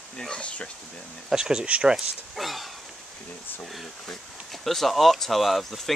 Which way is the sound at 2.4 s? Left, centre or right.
Centre.